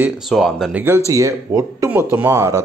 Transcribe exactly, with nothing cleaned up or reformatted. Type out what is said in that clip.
So அந்த நிகழ்ச்சியை ஒட்டுமொத்தமாக.